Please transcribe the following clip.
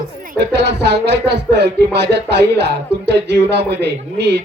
तर त्याला सांगायचं असतं की माझ्या ताईला तुमच्या जीवनामध्ये नीट.